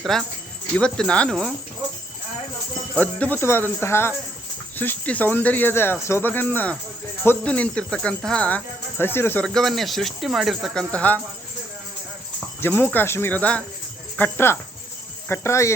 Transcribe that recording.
ಇವತ್ತು ನಾನು ಅದ್ಭುತವಾದಂತಹ ಸೃಷ್ಟಿ ಸೌಂದರ್ಯದ ಸೊಬಗನ್ನು ಹೊದ್ದು ನಿಂತಿರ್ತಕ್ಕಂತಹ, ಹಸಿರು ಸ್ವರ್ಗವನ್ನೇ ಸೃಷ್ಟಿ ಮಾಡಿರ್ತಕ್ಕಂತಹ ಜಮ್ಮು ಕಾಶ್ಮೀರದ ಕಟ್ರಾ.